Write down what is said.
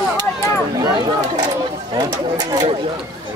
Huh?